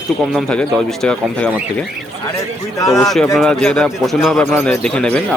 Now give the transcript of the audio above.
একটু কম দাম থাকে, 10-20 টাকা কম থাকে আমার থেকে। তো অবশ্যই আপনারা যেটা পছন্দ হবে আপনারা দেখে নেবেন।